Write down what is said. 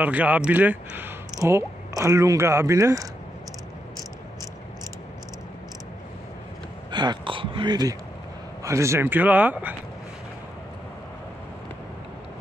Allargabile o allungabile. Ecco, vedi, ad esempio là.